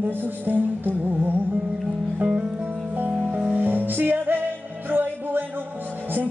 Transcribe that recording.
De sustento. Si adentro hay buenos.